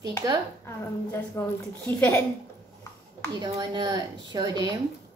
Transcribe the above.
Sticker? I'm just going to keep it. You don't wanna show them?